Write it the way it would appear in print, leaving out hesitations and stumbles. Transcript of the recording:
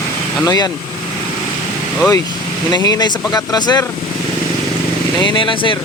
Ano yan? Oy, hinahinay sa pag-atras, sir. Hinahinay lang, sir.